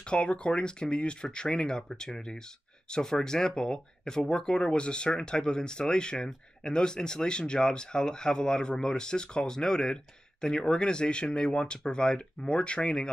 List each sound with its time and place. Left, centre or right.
0.1 s speech: left